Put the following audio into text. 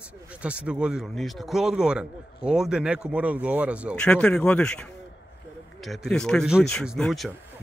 Šta se dogodilo? Ništa. Ko je odgovoran? Ovde neko mora odgovara za ovo. 4 godišnje. 4 godišnje iskliznuća.